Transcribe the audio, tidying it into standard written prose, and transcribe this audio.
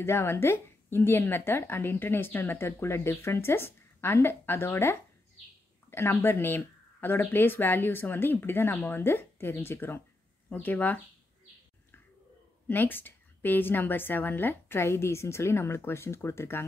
இதான் வந்து Indian method and international மெத்தட்குள்ள differences and அதோட நம்பர் நேம், அதோட பிளேஸ் வேல்யூஸை வந்து இப்படி தான் நம்ம வந்து தெரிஞ்சுக்கிறோம். ஓகேவா? Next page number 7ல் try தீஸ்ன்னு சொல்லி நம்மளுக்கு கொஷின்ஸ் கொடுத்துருக்காங்க.